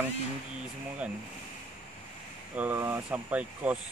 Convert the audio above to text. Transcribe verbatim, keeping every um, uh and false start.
Tinggi semua kan. Uh, sampai kos.